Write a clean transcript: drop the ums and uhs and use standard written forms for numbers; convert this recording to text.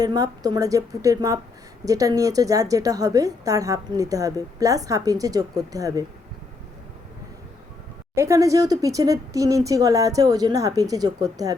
মাপ তোমরা যে পুটের মাপ যেটা নিয়েছো, যার যেটা হবে তার হাফ নিতে হবে, plus half inch যোগ করতে হবে। এখানে যেহেতু পিছনে 3 ইঞ্চি গলা আছে, ওই জন্য হাফ ইঞ্চি যোগ করতে হবে।